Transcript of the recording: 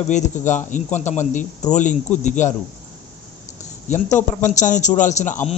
వేదికగా ఇంకొంతమంది ట్రోలింగ్కు దిగారు. ఎంతో ప్రపంచాన్ని చూడాల్సిన.